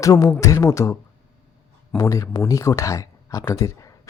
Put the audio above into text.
মন্ত্রমুগ্ধের মতো মনের মণিকোঠায় আপনাদের।